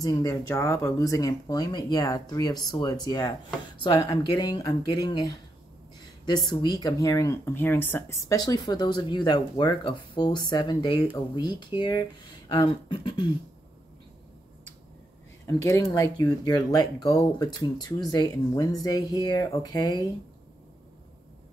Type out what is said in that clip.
Their job or losing employment. Yeah, Three of Swords. Yeah. So I'm getting this week, I'm hearing, especially for those of you that work a full 7 day a week here. I'm getting like you're let go between Tuesday and Wednesday here, okay?